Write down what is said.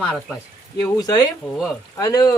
મારે પાછી. એવું છે એમ? હોવે. અને.